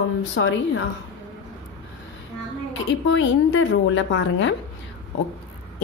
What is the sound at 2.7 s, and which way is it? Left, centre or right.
A woman's voice, left.